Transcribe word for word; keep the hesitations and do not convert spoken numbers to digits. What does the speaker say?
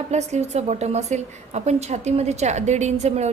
आपला स्लीवचा बॉटम असेल. आपण छातीमध्ये चा दीड इंच मिळवलं.